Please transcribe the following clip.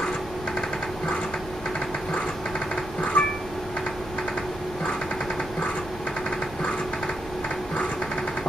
(no speech)